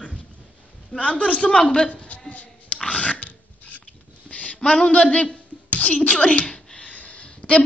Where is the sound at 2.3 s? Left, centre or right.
Left.